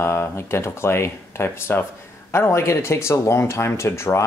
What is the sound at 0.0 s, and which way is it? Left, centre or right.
Speech, left.